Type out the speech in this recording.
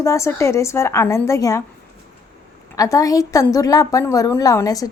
असं टेरेसवर आनंद घ्या. आता हे तंदूरला आपण वरून लावण्यासाठी.